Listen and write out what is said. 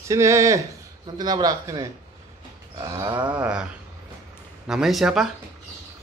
Sini, nanti nabrak sini. Ah. Namanya siapa?